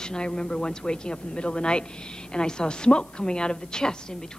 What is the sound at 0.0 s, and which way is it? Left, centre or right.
Speech, centre.